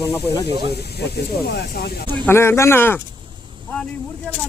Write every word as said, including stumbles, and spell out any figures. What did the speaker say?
పోయినా చేసేది. అన్న, ఎంతన్నా?